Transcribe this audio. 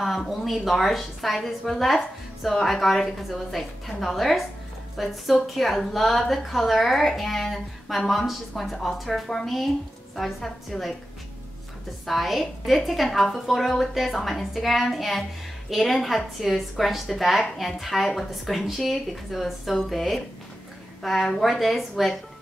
Only large sizes were left, so I got it because it was like $10. But it's so cute. I love the color, and my mom's just going to alter it for me. So I just have to like cut the side. I did take an outfit photo with this on my Instagram, and Aiden had to scrunch the back and tie it with the scrunchie because it was so big. But I wore this with